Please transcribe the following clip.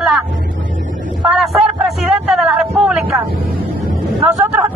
Para ser presidente de la República. Nosotros.